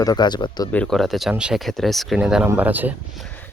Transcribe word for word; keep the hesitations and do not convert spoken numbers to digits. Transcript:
কাজ বা তদবির করাতে চান, সেক্ষেত্রে স্ক্রিনে দেওয়া নাম্বার আছে।